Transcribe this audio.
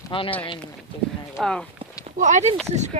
Hunter and Oh. Well, I didn't subscribe.